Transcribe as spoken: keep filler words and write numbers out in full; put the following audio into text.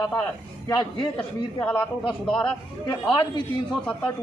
जाता है। क्या ये कश्मीर के हालातों का सुधार है कि आज भी तीन सौ सत्तर?